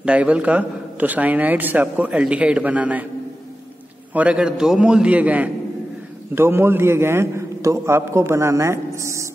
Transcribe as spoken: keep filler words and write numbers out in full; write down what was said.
Diavel का, तो cyanide से आपको एल्डिहाइड बनाना है। और अगर दो मोल दिए गए हैं, दो मोल दिए गए हैं तो आपको बनाना है।